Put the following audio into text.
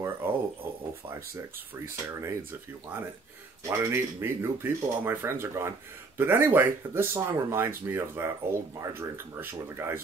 0056. Free serenades if you want it. Want to meet new people? All my friends are gone. But anyway, this song reminds me of that old margarine commercial where the guy's